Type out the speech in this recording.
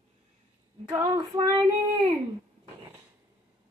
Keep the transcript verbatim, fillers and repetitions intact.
Go flying in!